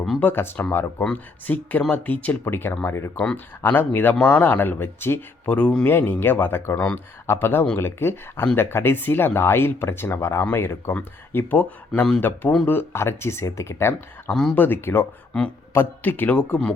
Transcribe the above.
ரொம்ப கஷ்டமாக இருக்கும். சீக்கிரமாக தீச்சல் பிடிக்கிற மாதிரி இருக்கும். ஆனால் மிதமான அனல் வச்சு பொறுமையாக நீங்கள் வதக்கணும். அப்போ தான் உங்களுக்கு அந்த கடைசியில் அந்த ஆயில் பிரச்சனை வராமல் இருக்கும். இப்போது நம்ம இந்த பூண்டு அரைச்சி சேர்த்துக்கிட்டேன். 50 கிலோ, 10 கிலோவுக்கு.